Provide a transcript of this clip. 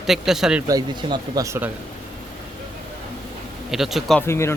প্রত্যেকটা শাড়ির প্রাইস দিচ্ছি মাত্র 500 টাকা। এটা হচ্ছে কফি মেরুন।